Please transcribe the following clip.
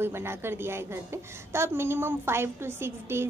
बना कर दिया है घर पे, तो आप minimum 5 to 6 days.